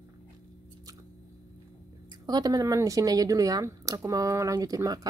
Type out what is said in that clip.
Oke teman-teman, di sini aja dulu ya. Aku mau lanjutin makan.